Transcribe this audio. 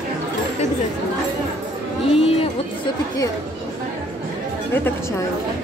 Фрукты обязательно. И вот все-таки это к чаю.